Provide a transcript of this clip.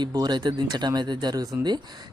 ఈ బోర్ అయితే దించడం అయితే జరుగుతుంది.